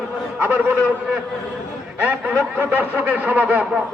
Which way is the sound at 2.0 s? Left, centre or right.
Right.